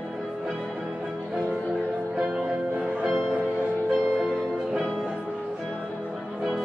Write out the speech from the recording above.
(no speech)